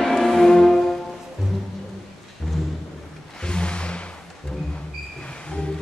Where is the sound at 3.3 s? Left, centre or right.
Left.